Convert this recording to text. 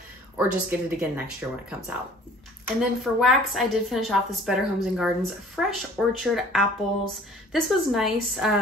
Or just get it again next year when it comes out. And then for wax, I did finish off this Better Homes and Gardens Fresh Orchard Apples. This was nice.